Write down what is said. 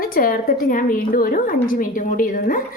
ചേർത്തിട്ട് ഞാൻ വീണ്ടും ഒരു 5 മിനിറ്റും കൂടി ഇതൊന്ന്